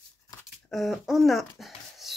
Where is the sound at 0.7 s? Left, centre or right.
Centre.